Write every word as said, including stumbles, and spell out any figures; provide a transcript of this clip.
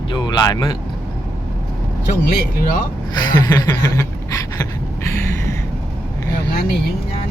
อยู่หลายมื้อ ช่วงเละหรือเนาะ แล้วงานนี่ยังงาน